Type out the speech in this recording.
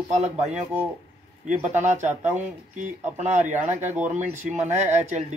पालक भाइयों को ये बताना चाहता हूँ कि अपना हरियाणा का गवर्नमेंट सीमन है HLD।